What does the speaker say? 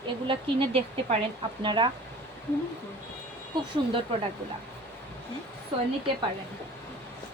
এগুলা কিনে দেখতে পারেন আপনারা, খুব সুন্দর প্রোডাক্টগুলা, সো নিতে পারেন।